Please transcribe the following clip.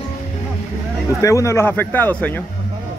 Usted es uno de los afectados, señor.